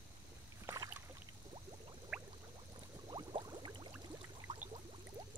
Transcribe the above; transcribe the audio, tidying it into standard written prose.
(no speech)